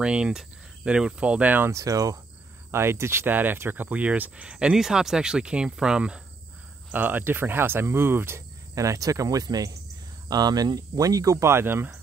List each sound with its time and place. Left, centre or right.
0.0 s speech: centre
1.7 s speech: right
2.7 s speech: right; by 6.2 s centre
6.9 s speech: right
8.7 s speech: right
11.4 s speech: right